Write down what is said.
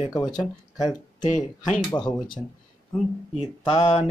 ఏకవచన్, కర్తే high బహువచన్. ఈ తా.